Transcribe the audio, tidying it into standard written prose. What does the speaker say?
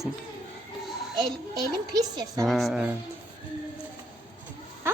Elim pis ya Savaş. Ha, evet.